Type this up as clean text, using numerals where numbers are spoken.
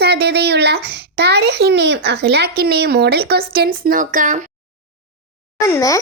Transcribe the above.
സാധ്യതയുള്ള താരീഖിന്റെയും അഖ്ലാഖിന്റെയും model questions നോക്കാം. 1.